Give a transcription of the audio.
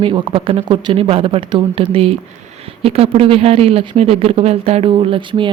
ఒక పక్కన కూర్చుని బాధపడుతూ ఉంటుంది. ఇక అప్పుడు విహారీ లక్ష్మి దగ్గరకు వెళ్తాడు. లక్ష్మి.